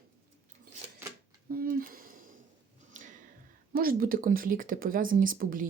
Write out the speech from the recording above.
Можуть бути конфлікти, пов'язані з публічністю.